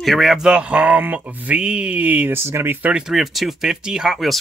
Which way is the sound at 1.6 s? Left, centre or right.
Right.